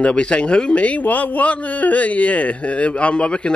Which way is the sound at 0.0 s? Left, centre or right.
Left.